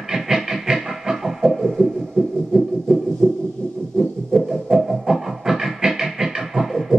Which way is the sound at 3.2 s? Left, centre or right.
Centre.